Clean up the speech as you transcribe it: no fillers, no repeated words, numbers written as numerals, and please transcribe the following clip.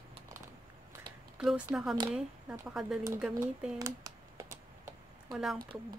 Close na kami. Napakadaling gamitin. Walang problema.